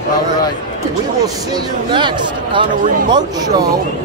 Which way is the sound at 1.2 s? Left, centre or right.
Centre.